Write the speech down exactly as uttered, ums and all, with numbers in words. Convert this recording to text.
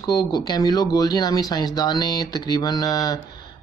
को Camillo Golgi नामी साइंसदान ने तकरीबन।